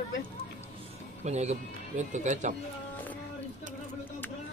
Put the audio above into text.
Banyak itu kecap.